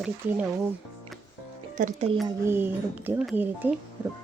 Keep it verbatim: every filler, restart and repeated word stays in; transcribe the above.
ರೀತಿ ನಾವು ತರಿತರಿಯಾಗಿ ರುಬ್ತೀವೋ ಈ ರೀತಿ ರುಬ್.